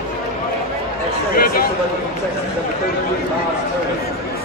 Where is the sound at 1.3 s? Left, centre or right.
Left.